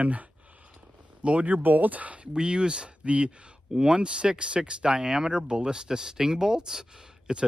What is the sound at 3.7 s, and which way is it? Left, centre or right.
Speech, centre.